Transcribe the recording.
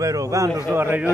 Però cando so arrejonende.